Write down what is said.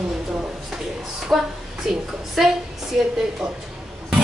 1, 2, 3, 4, 5, 6, 7, 8.